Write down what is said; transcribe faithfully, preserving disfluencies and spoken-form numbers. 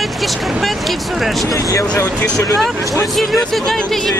Шкарпетки, все решту. Є вже оті, що люди прийшли Так, оті люди, дайте їм.